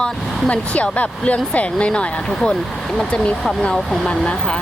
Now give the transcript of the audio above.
เหมือนเขียวแบบเรืองแสงหน่อยๆอ่ะทุกคน มันจะมีความเงาของมันนะคะ